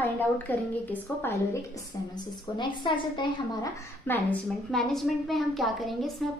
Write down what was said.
Find out करेंगे किसको, pyloric stenosis को। नेक्स्ट आ जाता है हमारा मैनेजमेंट। मैनेजमेंट में हम क्या करेंगे, इसमें।